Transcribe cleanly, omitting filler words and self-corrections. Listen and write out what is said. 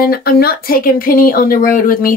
And I'm not taking Penny on the road with me.